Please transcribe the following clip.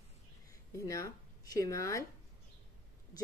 هنا شمال.